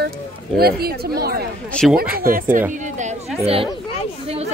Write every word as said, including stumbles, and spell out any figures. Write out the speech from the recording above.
Yeah. With you tomorrow. I She said, when's the last time yeah. you did that? She Yeah. said, I think it was.